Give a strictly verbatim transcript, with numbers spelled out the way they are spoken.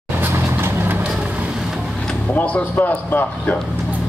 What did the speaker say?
Comment ça se passe, Marc?